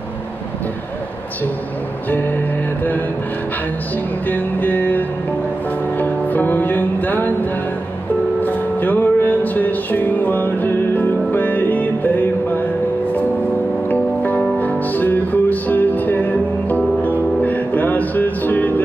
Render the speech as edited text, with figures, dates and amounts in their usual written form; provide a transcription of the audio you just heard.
今夜的寒星点点，浮云淡淡，有人追寻往日回忆悲欢，是苦是甜，那逝去。